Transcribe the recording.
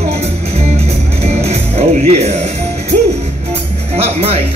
Oh yeah. Woo. Hot mic.